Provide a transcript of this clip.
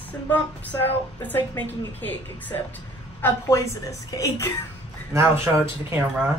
And bumps out. It's like making a cake, except a poisonous cake. Now show it to the camera.